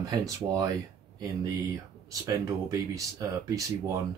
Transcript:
Hence why in the Spendor BC1